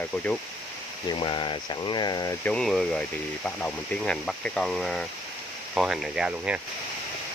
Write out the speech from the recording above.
Cô chú. Nhưng mà sẵn trốn mưa rồi thì bắt đầu mình tiến hành bắt cái con hoa hành này ra luôn ha.